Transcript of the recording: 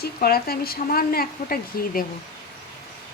কড়াতে আমি সামান্য এক ফোঁটা ঘি দেব।